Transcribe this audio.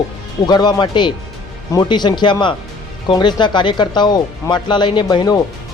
ઉગાડવા માટે મોટી સંખ્યામાં કોંગ્રેસના કાર્યકર્તાઓ માટલા લઈને બહેનો.